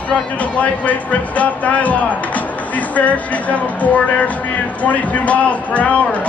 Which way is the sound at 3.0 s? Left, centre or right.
Left.